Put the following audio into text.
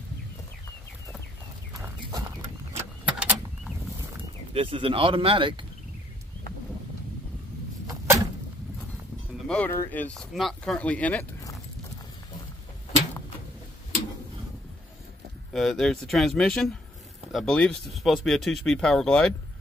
This is an automatic, and the motor is not currently in it. There's the transmission. I believe it's supposed to be a 2-speed Powerglide.